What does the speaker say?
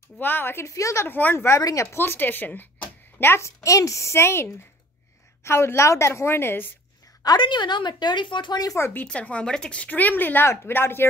Wow, I can feel that horn vibrating at Pull Station. That's insane how loud that horn is. I don't even know my 3424 beats that horn, but it's extremely loud without hearing.